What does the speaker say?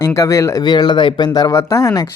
ఇంకా వీళ్ళది అయిపోయిన తర్వాత నెక్స్ట్.